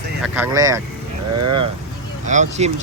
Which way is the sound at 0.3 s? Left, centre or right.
Centre.